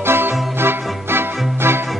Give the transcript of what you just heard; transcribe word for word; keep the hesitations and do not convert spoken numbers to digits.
(no speech)